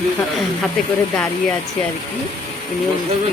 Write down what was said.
হাতে করে দাঁড়িয়ে আছে আর কি। ইনিও।